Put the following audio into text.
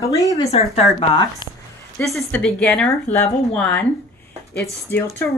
I believe is our third box. This is the beginner level 1. It's steel to